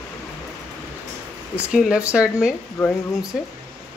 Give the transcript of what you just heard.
इसके left side में drawing room से।